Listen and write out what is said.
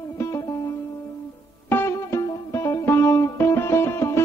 (no speech)